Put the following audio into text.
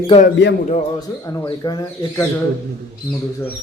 એક બે મોટો છે અને એકને એક જ મોટું છે.